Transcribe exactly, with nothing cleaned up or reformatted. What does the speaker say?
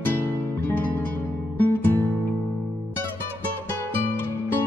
(no speech)